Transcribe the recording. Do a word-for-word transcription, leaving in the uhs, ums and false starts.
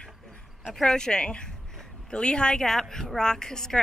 Approaching the Lehigh Gap Rock Scramble.